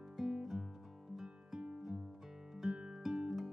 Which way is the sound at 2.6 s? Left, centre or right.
Centre.